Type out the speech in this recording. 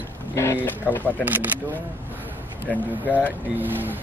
Di Kabupaten Belitung dan juga di